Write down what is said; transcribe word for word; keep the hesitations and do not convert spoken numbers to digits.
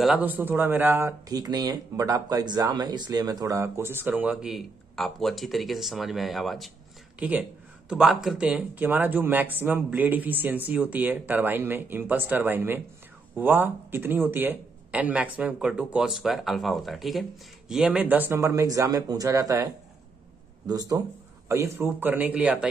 गला दोस्तों थोड़ा मेरा ठीक नहीं है, बट आपका एग्जाम है इसलिए मैं थोड़ा कोशिश करूंगा कि आपको अच्छी तरीके से समझ में आए आवाज, ठीक है। तो बात करते हैं कि हमारा जो maximum blade efficiency होती है टरबाइन में, इंपल्स टरबाइन में, वह कितनी होती है? N maximum equal to cos square alpha होता है, ठीक है। ये हमें दस नंबर में एग्जाम में पूछा जाता है दोस्तों, और ये प्रूफ करने के लिए आता है।